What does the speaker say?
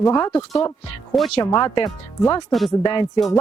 Багато хто хоче мати власну резиденцію,